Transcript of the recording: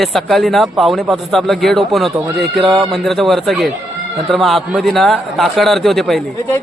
सकाळी ना 4:45 वाजता आपला गेट ओपन होतो, म्हणजे एकविरा मंदिराच्या वरचा गेट. नंतर मग आतमध्ये ना काकड आरती होते पहिली.